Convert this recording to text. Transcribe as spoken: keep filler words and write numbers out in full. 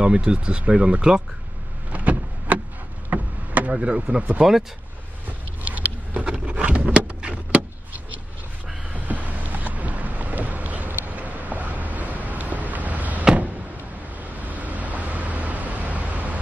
Kilometers displayed on the clock. I'm gonna open up the bonnet.